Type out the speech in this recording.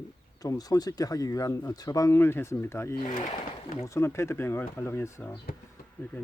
좀 손쉽게 하기 위한 처방을 했습니다. 이 못 쓰는 페트병을 활용해서 이렇게.